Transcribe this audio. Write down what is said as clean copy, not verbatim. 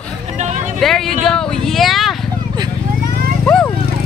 There you go. Yeah! Woo!